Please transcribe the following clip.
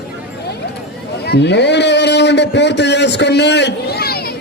మూడవ రౌండ్ పూర్తి చేసుకున్నాయి.